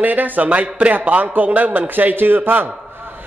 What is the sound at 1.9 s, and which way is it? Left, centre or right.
Speech, right.